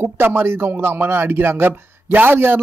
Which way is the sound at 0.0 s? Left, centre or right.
Right.